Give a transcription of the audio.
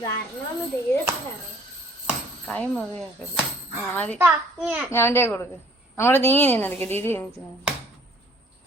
വരണമെന്ന് ദൈവത്തിനറിയാം. കൈ മുറിയാക്കരുത്. ആ, മതി. ഞാൻ അവന്റെ കൊടുക്ക്. അങ്ങോട്ട് നീങ്ങി നിന്നെടുക്ക്. ദീദി.